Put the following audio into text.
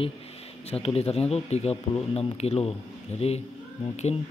1 liternya tuh 36 kilo. Jadi mungkin.